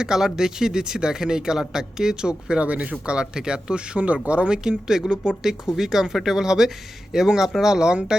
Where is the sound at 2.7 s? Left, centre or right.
Right.